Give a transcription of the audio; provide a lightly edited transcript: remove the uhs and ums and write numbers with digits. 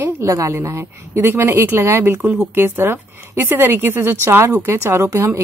लगा लेना है। ये देखिए मैंने एक लगाया बिल्कुल हुक के इस तरफ। इसी तरीके से जो चार हुक है चारों पे हम।